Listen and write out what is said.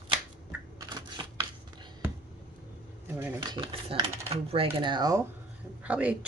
And we're going to take some oregano, probably